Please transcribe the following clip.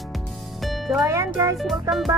So ayan guys, welcome back.